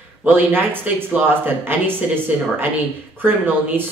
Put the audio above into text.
Well, the United States law is that any citizen or any criminal needs